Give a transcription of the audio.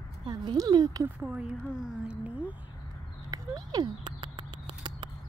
I've been looking for you, honey. Come here.